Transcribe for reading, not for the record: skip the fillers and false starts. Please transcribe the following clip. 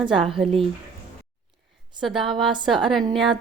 जाहली. सदा वास अरण्यात.